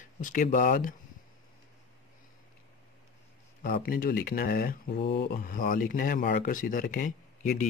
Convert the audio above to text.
उसके बाद आपने जो लिखना है वो हा लिखना है, मार्कर सीधा रखें, ये डी।